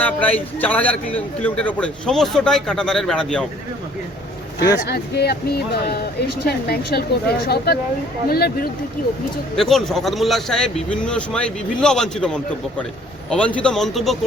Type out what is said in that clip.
প্রায় 4000 কিলোমিটার উপরে, সমস্তটাই কাঁটাতারের বেড়া দেওয়া হোক। আর আজকে আপনি এসছেন ব্যাঙ্কশাল কোর্টে, শওকত মোল্লার বিরুদ্ধে কি অভিযোগ? দেখুন, শওকত মোল্লা সাহেব বিভিন্ন সময় বিভিন্ন অবাঞ্ছিত মন্তব্য করে, অবাঞ্ছিত মন্তব্য।